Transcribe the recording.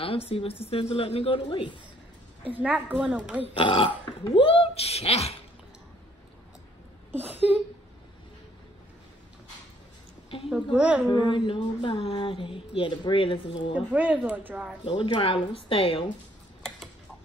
I don't see what's the sense of letting it go to waste. It's not going to waste. Woo, chat. Ain't The bread hurt nobody. Yeah, the bread is a little. The bread is a little dry. A little dry, a little stale.